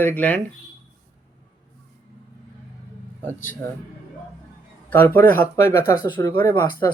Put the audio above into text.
Gland. আচ্ছা, তারপরে হাত পায়ে ব্যথা আসতে শুরু করে এবং আস্তে।